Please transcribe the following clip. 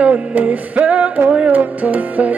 有你分，我有多分。